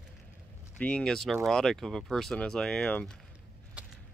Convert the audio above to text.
Being as neurotic of a person as I am.